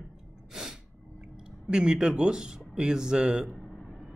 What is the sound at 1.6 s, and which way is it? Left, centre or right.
Speech, centre.